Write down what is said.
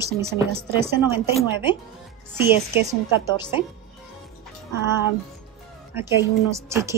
Mis amigas, $13.99, si es que es un 14. Aquí hay unos TK.